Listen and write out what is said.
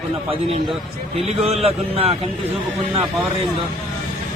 12, తెలుగోళ్ళకున్న కంటి చూపుకున్న పవర్ ఏందో.